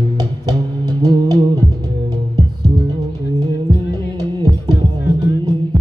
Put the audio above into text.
Tambur wong sumele.